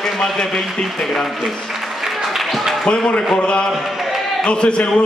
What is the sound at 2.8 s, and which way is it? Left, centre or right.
A man's voice, centre.